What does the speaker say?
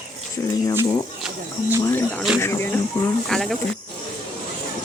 চলে যাব আমার একটা স্বপ্ন পূরণ করতে।